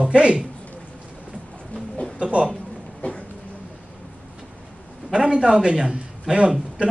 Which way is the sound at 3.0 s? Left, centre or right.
Left.